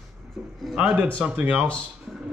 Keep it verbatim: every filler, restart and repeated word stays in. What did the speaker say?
I did something else.